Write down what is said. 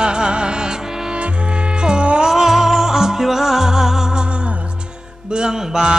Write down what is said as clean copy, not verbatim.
ขออภิวาท เบื้องบา